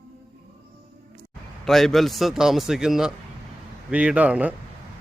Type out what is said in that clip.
Tribals താമസിക്കുന്ന വീടാണ്.